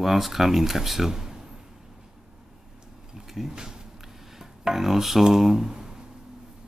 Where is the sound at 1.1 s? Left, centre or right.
Centre.